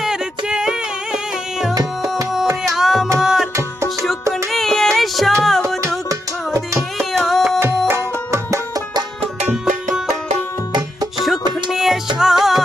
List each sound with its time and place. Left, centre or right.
0.0 s music: centre
1.7 s music: right
2.6 s music: centre
6.7 s music: centre
7.9 s music: right
11.7 s music: centre